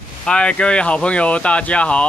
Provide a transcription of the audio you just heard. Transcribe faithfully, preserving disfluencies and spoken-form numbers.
嗨，各位好朋友，大家好。